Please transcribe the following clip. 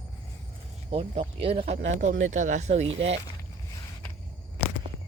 ฝนตกเยอะนะครับน้ำท่วมในตลาดสวีและ